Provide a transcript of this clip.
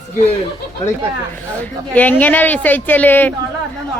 എങ്ങനെ വിസയിച്ചല്?